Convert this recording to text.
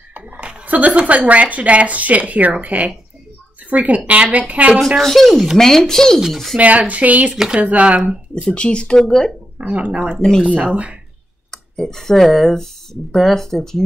So this looks like ratchet ass shit here, okay? It's a freaking advent calendar. It's cheese, man, cheese. Made out of cheese because, Is the cheese still good? I don't know. I think so. It says, best if you